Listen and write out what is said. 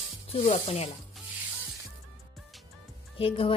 चुरू आपण याला. हे गव्हा.